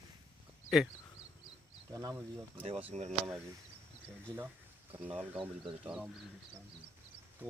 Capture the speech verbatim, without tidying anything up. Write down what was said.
ए। क्या नाम है जी आपका? देवा सिंह मेरा नाम है जी। अच्छा, जिला? करनाल, गांव बजीदा जटान। गाँव बजीदा जटान। तो।